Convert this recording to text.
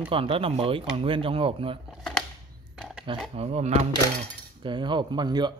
Còn rất là mới, còn nguyên trong hộp nữa. Đây, nó gồm 5 cái hộp bằng nhựa.